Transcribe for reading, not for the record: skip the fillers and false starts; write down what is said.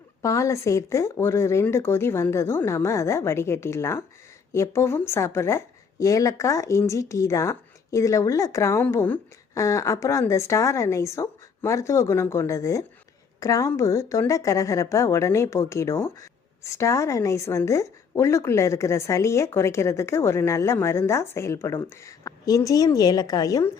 பாலை சேர்த்து ஒரு 2 கொதி வந்ததும் நாம் அதை வடிகட்டிடலாம். எப்போவும் சாப்பிட்ற ஏலக்காய் இஞ்சி டீ தான். இதில் உள்ள கிராம்பும் அப்புறம் அந்த ஸ்டார் அனைஸும் மருத்துவ குணம் கொண்டது. கிராம்பு தொண்டை கரகரப்பை உடனே போக்கிடும். ஸ்டார் அனைஸ் உள்ளுக்குள்ளே இருக்கிற சளியை குறைக்கிறதுக்கு ஒரு நல்ல மருந்தாக செயல்படும். இஞ்சியும் ஏலக்காயும்.